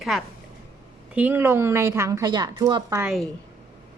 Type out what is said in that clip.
ขัด ทิ้งลงในถังขยะทั่วไป